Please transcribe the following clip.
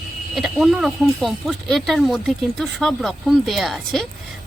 এটা অন্যরকম কম্পোস্ট, এটার মধ্যে কিন্তু সব রকম দেয়া আছে।